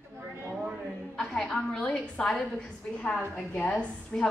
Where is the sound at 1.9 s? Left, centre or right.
Centre.